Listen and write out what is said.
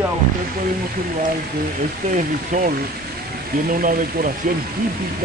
Ustedes pueden observar que este resort tiene una decoración típica.